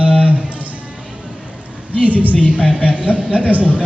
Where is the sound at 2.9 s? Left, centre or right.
Right.